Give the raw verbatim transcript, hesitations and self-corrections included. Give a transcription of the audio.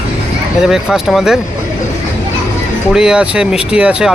এই যে ব্রেকফাস্ট আমাদের, পুরি আছে, মিষ্টি আছে।